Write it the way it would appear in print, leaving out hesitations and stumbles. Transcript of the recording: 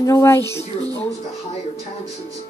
No If you're opposed to higher taxes,